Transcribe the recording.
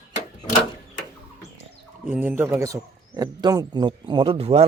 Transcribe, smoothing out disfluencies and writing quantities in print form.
ইঞ্জিনটো আপোনালোকে চাওক, একদম মইতো ধোৱা।